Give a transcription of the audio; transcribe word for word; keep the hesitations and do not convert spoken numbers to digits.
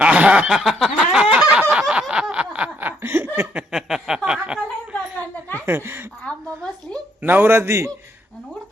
आका लयच भारी म्हणलं काय आंबा बसली नवराती. आणि उठ.